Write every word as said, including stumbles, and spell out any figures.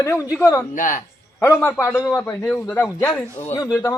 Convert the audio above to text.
ને ઊંઝી કરો ને. ના. હળો, માર પાડો, મારા ભાઈને એવું બધા ઊંઝ્યા છે ને, ઓવે. એવું તમે.